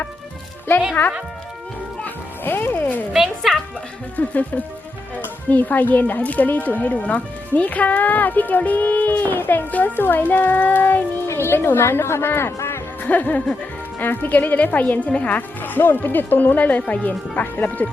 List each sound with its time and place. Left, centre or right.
1.0 s speech: left
2.0 s music: left
4.2 s a child's voice: left
13.0 s a child's voice: left